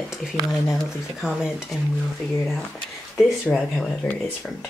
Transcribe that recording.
If you want to know, leave a comment and we will figure it out. This rug, however, is from